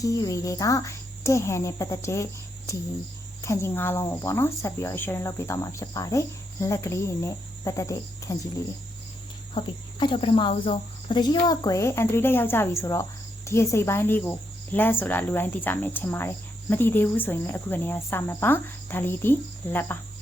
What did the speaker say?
တွေတွေကတဲ့ဟန်နဲ့ပတ်သက်တဲ့ဒီခန်းကြီး၅လုံးကိုပေါ့နော်ဆက်ပြီးတော့ sharing လုပ်ပေးသွားမှာဖြစ်ပါတယ်လက်ကလေးတွေနဲ့ပတ်သက်တဲ့ခန်းကြီးလေးတွေဟုတ်ပြီ။အဲ့တော့ပထမဦးဆုံးမတကြီးတော့ကွယ် N3 လက်ရောက်ကြပြီဆိုတော့ဒီရဲ့စိတ်ပိုင်းလေးကိုလက်ဆိုတာလူတိုင်းသိကြမယ်ထင်ပါတယ်မသိသေးဘူးဆိုရင်လည်းအခုကနေကစမှတ်ပါ။ဒါလေးဒီလက်ပါ။